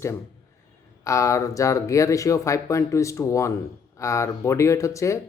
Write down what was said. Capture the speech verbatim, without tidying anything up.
আর যার gear ratio five point two is to one R body weight হচ্ছে।